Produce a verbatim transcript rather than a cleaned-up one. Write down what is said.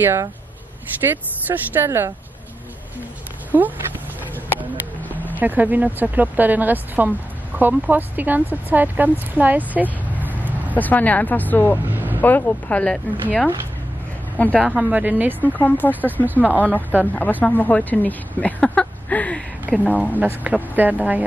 Hier stets zur Stelle. Huh. Herr Calvino zerkloppt da den Rest vom Kompost die ganze Zeit ganz fleißig. Das waren ja einfach so Europaletten hier. Und da haben wir den nächsten Kompost, das müssen wir auch noch dann. Aber das machen wir heute nicht mehr. Genau, und das kloppt der da jetzt.